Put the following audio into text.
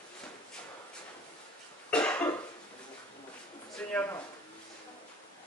Синяя одна.